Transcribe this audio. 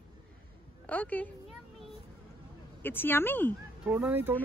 Okay, it's yummy. तोड़ना नहीं, तोड़ना।